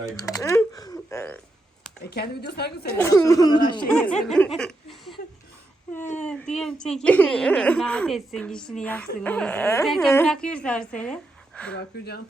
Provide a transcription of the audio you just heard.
Kendi videosu her gün seyrediyor. Akşama kadar her şeyi izliyor. Diyorum çekeyim de yengem rahat etsin, işini yapsın. O yüzden. Derken bırakıyorsa seni. Bırakıyor canım.